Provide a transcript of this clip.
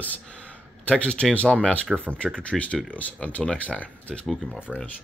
Texas Chainsaw Massacre from Trick or Treat Studios. Until next time, stay spooky, my friends.